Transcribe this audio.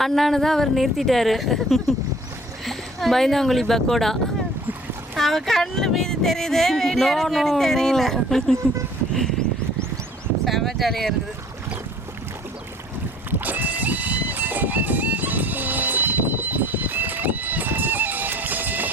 அண்ணான்னு தான் அவர் நிறுத்திட்டாரு. பயந்தாங்குழி பக்கோடா. அவ கண்ணுல மீதி தெரியுது, No, no, தெரியல. செம ஜாலியா இருக்குது.